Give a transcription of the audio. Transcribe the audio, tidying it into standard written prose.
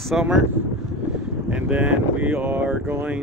Summer, and then we are going